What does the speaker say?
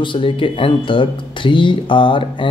से लेके n तक 3Rn।